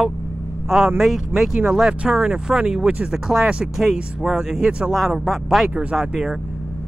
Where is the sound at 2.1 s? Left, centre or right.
Right.